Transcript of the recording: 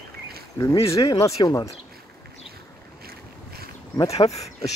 Le musée national، متحف.